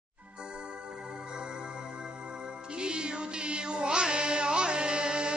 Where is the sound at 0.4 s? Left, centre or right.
Right.